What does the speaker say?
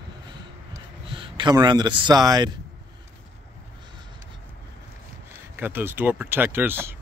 Come around to the side. Got those door protectors.